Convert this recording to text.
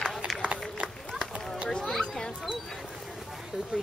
First game's canceled. 3.